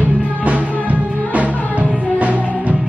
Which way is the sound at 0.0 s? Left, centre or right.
Right.